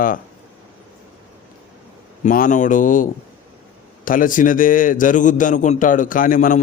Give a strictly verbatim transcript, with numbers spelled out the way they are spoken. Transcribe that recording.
మానవుడు తలచినదే జరుగుద్ది అనుకుంటాడు, కానీ మనం.